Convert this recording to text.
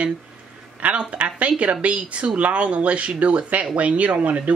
I think it'll be too long unless you do it that way, and you don't want to do